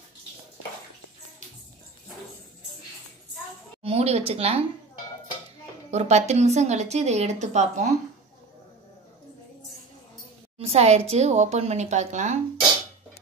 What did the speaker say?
மூடி வச்சுக்கலாம். ஒரு 10 நிமிஷம் கழித்து இதை எடுத்து பார்ப்போம். நிமிஷம் ஆயிடுச்சு. ஓப்பன் பண்ணி பார்க்கலாம்.